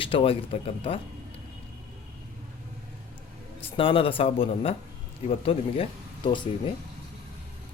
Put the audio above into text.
ಇಷ್ಟವಾಗಿರ್ತಕ್ಕಂಥ ಸ್ನಾನದ ಸಾಬೂನನ್ನು ಇವತ್ತು ನಿಮಗೆ ತೋರಿಸಿದ್ದೀನಿ.